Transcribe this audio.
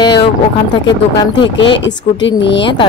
ওখান থেকে দোকান থেকে স্কুটি নিয়ে।